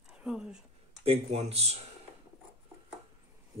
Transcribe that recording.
Rose. Pink ones.